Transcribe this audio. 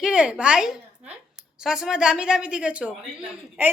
কি রে ভাই, সবসময় দামি দামি দিকে চোখ। এই।